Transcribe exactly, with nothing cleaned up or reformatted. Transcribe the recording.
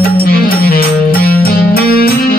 (no speech)